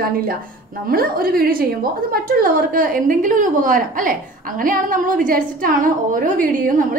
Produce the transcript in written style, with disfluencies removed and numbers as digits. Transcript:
നമ്മൾ ഒരു വീഡിയോ ചെയ്യുമ്പോൾ അത് മറ്റുള്ളവർക്ക് എന്തെങ്കിലും ഒരു ഉപകാരം അല്ലേ, അങ്ങനെയാണ് നമ്മൾ വിചാരിച്ചിട്ടാണ് ഓരോ വീഡിയോയും നമ്മൾ.